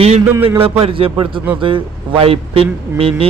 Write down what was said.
വീണ്ടും നിങ്ങളെ പരിചയപ്പെടുത്തുന്നത് വൈപ്പിൻ മിനി